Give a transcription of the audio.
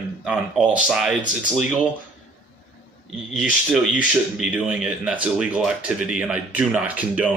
On all sides, it's legal. You shouldn't be doing it, and that's illegal activity, and I do not condone.